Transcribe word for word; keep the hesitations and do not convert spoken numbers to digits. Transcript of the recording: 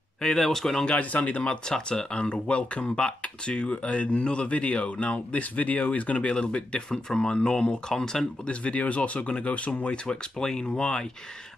Hey there, what's going on, guys? It's Andy the Mad Tatter and welcome back to another video. Now, this video is gonna be a little bit different from my normal content, but this video is also gonna go some way to explain why.